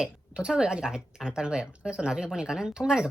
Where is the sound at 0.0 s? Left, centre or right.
Centre.